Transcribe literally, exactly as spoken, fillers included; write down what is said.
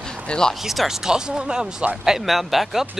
And like, he starts tussling with me. I'm just like, hey man, back up, dude.